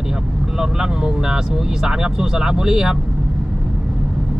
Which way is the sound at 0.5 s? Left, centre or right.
Centre.